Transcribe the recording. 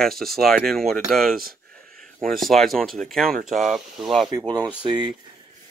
Has to slide in. What it does when it slides onto the countertop, a lot of people don't see.